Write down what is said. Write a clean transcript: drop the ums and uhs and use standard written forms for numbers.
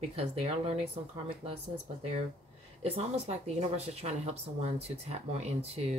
because they are learning some karmic lessons, but it's almost like the universe is trying to help someone to tap more into